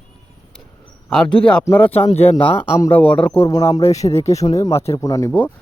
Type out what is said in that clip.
আর যদি আপনারা চান যে না, আমরা অর্ডার করব না, আমরা এসে দেখে শুনে মাছের পোনা নিব,